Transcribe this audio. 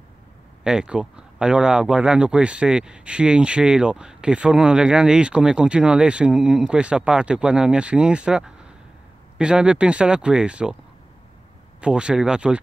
Ecco, allora guardando queste scie in cielo che formano del grande X come continuano adesso in questa parte qua nella mia sinistra, bisognerebbe pensare a questo. Forse è arrivato il